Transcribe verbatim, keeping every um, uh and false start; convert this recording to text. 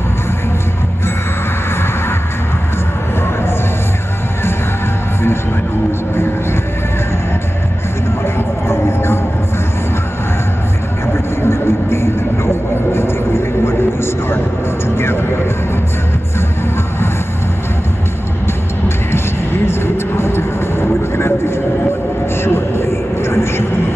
Finish line always appears. Think about how far we've come and everything that we've gained, that no one can take away what we started together. There she is. Go talk to her. Are we looking at a picture? Sure. Hey, I'm trying to show them.